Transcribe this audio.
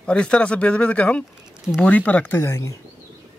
और इस तरह से बेच बेच के हम बोरी पर रखते जाएंगे।